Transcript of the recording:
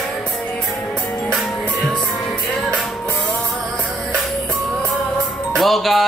Well, guys.